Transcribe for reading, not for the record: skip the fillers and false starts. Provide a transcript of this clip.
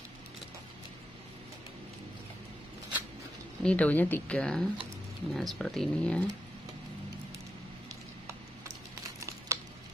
Ini daunnya 3. Nah, seperti ini ya.